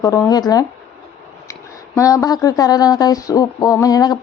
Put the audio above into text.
करून घेतलं. मला भाकरी करायला ना काही सोपं म्हणजे नाही का.